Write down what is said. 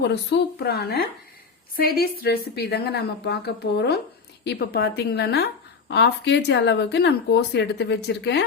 ஒரு சூப்பரான side dish recipe தாங்க நம்ம பார்க்க போகிறோம். இப்போ பார்த்தீங்கன்னா 1/2 kg அளவுக்கு நான் கோஸ் எடுத்து வச்சிருக்கேன்.